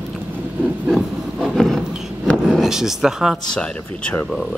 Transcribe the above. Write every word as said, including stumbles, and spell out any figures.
This is the hot side of your turbo.